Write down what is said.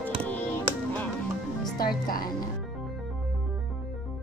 Start ka, ana.